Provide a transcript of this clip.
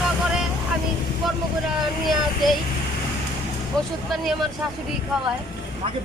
করে আমি কর্ম করে নিয়ে দেই, ওষুধ পানি আমার শাশুড়ি খাওয়ায়।